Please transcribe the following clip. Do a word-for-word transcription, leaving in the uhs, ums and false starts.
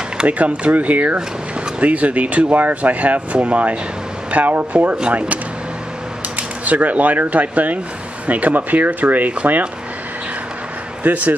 They come through here. These are the two wires I have for my power port, my cigarette lighter type thing. They come up here through a clamp. This is